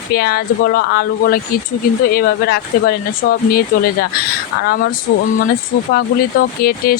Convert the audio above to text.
পেঁয়াজ বলো, আলু বলো, কিছু কিন্তু এভাবে রাখতে পারি না, সব নিয়ে চলে যা। আর আমার মানে সোফাগুলি তো কেটে।